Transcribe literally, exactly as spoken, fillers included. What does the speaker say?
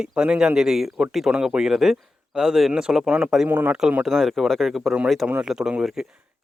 பதினைஞ்சாம் தேதி ஒட்டி தொடங்க போகிறது. அதாவது என்ன சொல்ல போனால் பதிமூணு நாட்கள் மட்டும்தான் இருக்குது வடகிழக்கு பருவமழை தமிழ்நாட்டில் தொடங்குவதற்கு.